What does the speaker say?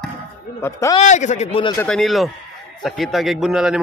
Patay kasakit bunal Tatay Nilo. Sakit kay bunal ni.